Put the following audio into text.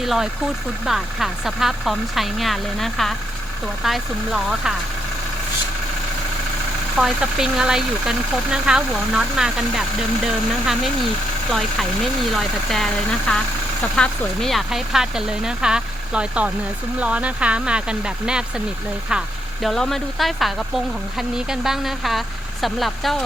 รอยครูดฟุตบาทค่ะ สภาพพร้อมใช้งานเลยนะคะ ตัวใต้ซุ้มล้อค่ะ คอยสปริงอะไรอยู่กันครบนะคะ หัวน็อตมากันแบบเดิมๆนะคะ ไม่มีรอยไขไม่มีรอยประแจเลยนะคะ สภาพสวยไม่อยากให้พลาดกันเลยนะคะ รอยต่อเหนือซุ้มล้อนะคะ มากันแบบแนบสนิทเลยค่ะ เดี๋ยวเรามาดูใต้ฝากระโปรงของคันนี้กันบ้างนะคะสำหรับเจ้า